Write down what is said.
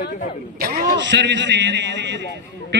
Service.